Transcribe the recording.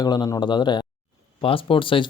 ನೋಡೋದಾದರೆ, passport size.